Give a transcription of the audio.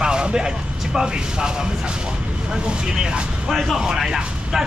包人欲爱一包卖一包，人欲插我。咱讲真的啦，我来讲吼来啦。